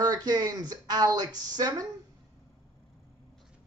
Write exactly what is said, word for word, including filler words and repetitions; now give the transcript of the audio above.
Hurricanes, Alex Semin.